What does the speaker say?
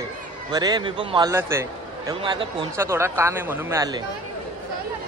बरे, मी पण मॉललाच आहे. हे बघ, माझा फोनचा थोडा काम आहे म्हणून मी आले.